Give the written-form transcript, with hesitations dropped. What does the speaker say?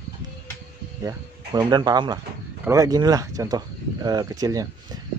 Ya, mudah-mudahan paham lah. Kalau kayak gini lah contoh kecilnya.